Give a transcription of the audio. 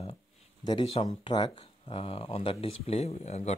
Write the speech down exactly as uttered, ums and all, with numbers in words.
There is some track uh, on that display. I got.